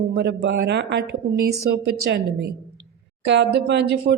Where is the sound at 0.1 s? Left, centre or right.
Right.